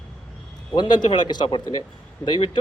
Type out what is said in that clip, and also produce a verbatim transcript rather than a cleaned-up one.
ಒಂದಂತೂ ಹೇಳೋಕ್ಕೆ ಇಷ್ಟಪಡ್ತೀನಿ, ದಯವಿಟ್ಟು.